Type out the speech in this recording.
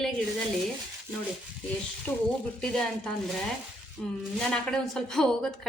ಗಿಡದಲ್ಲಿ ನೋಡಿ ಎಷ್ಟು ಹೂ ಬಿಟ್ಟಿದೆ ಅಂತಂದರೆ, ನಾನು ಆ ಕಡೆ ಒಂದು ಸ್ವಲ್ಪ ಹೋಗೋದು.